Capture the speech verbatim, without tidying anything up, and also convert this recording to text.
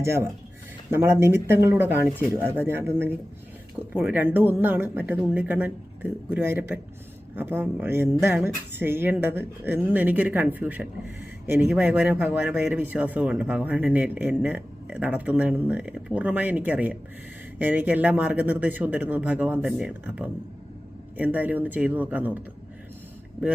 രാജാവാണ്. നമ്മളാ നിമിത്തങ്ങളിലൂടെ കാണിച്ചു തരും. അതാ ഞാൻ അതെന്നെങ്കിൽ രണ്ടും ഒന്നാണ്. മറ്റേത് ഉണ്ണിക്കണ്ണൻ, ഇത് ഗുരുവായൂരപ്പൻ. അപ്പം എന്താണ് ചെയ്യേണ്ടത് എന്ന് എനിക്കൊരു കൺഫ്യൂഷൻ. എനിക്ക് ഭഗവാനെ ഭഗവാനെ ഭയങ്കര വിശ്വാസവുമുണ്ട്. ഭഗവാൻ എന്നെ എന്നെ നടത്തുന്നതാണെന്ന് പൂർണ്ണമായി എനിക്കറിയാം. എനിക്കെല്ലാ മാർഗ്ഗനിർദ്ദേശവും തരുന്നത് ഭഗവാൻ തന്നെയാണ്. അപ്പം എന്തായാലും ഒന്ന് ചെയ്തു നോക്കാമെന്നോർത്ത്.